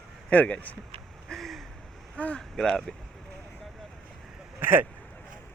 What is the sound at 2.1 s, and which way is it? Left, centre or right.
Speech, left.